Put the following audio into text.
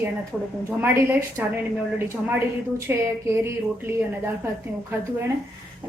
એને થોડુંક હું જમાડી લઈશ. જાનવીને મેં ઓલરેડી જમાડી લીધું છે. કેરી, રોટલી અને દાળ ભાતને એવું ખાધું એણે.